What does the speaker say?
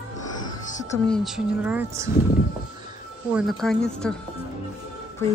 Что-то мне ничего не нравится. Ой, наконец-то.